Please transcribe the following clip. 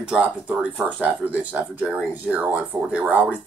Dropped to 31st after this, after generating 0 on 4. They were already